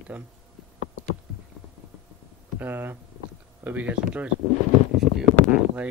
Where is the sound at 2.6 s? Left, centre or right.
Right.